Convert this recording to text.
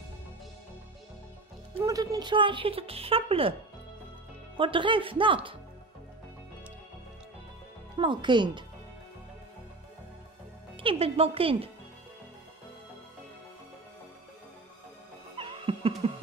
Je moet het niet zo aan zitten te sappelen. Wordt drijfnat. Mal kind. Je bent mal kind.